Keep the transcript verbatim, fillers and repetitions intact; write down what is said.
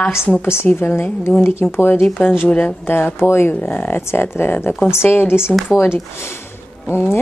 Máximo possível, né? De onde que pode para ajuda, dar apoio, et cetera, dar conselho, se pode.